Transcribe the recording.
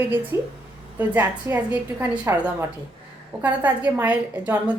গেছি। তো যাচ্ছি আজকে একটুখানি সারদা মঠে। ওখানে তো আজকে মায়ের জন্ম।